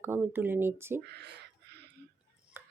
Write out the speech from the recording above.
আমি তুলে নিচ্ছি।